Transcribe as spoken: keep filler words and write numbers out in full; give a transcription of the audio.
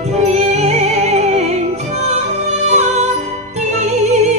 天长地。